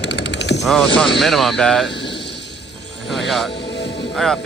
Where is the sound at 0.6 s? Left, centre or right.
Centre.